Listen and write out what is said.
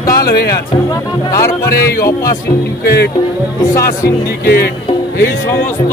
হয়ে আছে। তারপরে এই অপা সিন্ডিকেট, উষা সিন্ডিকেট, এই সমস্ত।